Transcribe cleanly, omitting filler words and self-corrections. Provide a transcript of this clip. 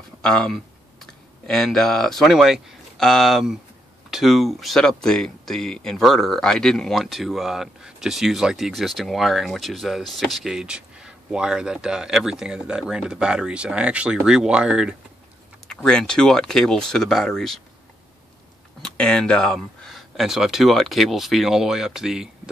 So anyway, to set up the inverter, I didn't want to just use like the existing wiring, which is a 6-gauge wire that everything that ran to the batteries, and I actually rewired, ran 2-aught cables to the batteries, and so I have 2-aught cables feeding all the way up to the